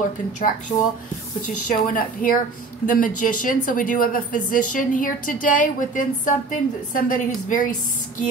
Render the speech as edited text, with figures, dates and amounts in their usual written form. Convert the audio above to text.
Or contractual, which is showing up here. The Magician. So we do have a physician here today within something, somebody who's very skilled.